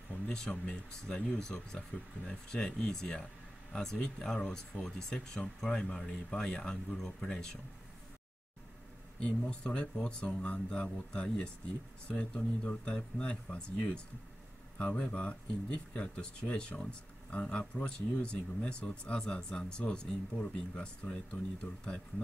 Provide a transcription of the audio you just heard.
Condition makes the use of the hook knife J easier, as it allows for dissection primarily via angle operation. In most reports on underwater ESD, straight needle type knife was used. However, in difficult situations, an approach using methods other than those involving a straight needle type